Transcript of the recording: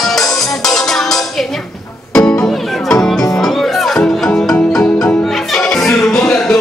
Sono.